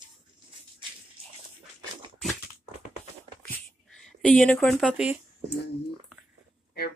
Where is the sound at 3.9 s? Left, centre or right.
Centre.